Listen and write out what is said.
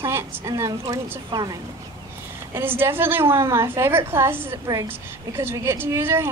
Plants and the importance of farming. It is definitely one of my favorite classes at Briggs because we get to use our